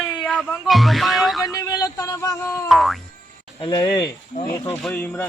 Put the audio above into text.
આ બંગો ભમાયો કે નહીં મેલે તને પાછો. એટલે એ પેઠો ભાઈ ઇમરાન.